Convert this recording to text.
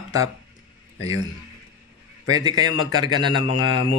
Laptop. Ayun. Pwede kayong magkarga na ng mga